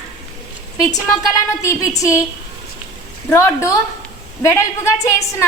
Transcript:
పిచ్చి మొక్కలను తీపిచ్చి రోడ్డు వెడల్పుగా చేస్తున్నారు.